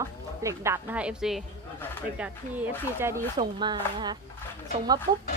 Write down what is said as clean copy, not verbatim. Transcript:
เหล็กดัดนะคะ FC เหล็กดัดที่ FC ใจดีส่งมานะคะ ส่งมาปุ๊บ